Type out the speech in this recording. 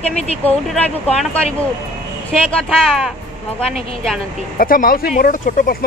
କେମିତି କୋଉଠି ରହିବୁ, କ'ଣ କରିବୁ, ସେ କଥା ଭଗବାନ ହିଁ ଜାଣନ୍ତି। ଆଚ୍ଛା ମାଉସୀ, ମୋର ଗୋଟେ ଛୋଟ ପ୍ରଶ୍ନ।